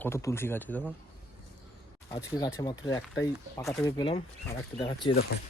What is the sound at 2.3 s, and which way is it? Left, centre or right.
Speech, centre.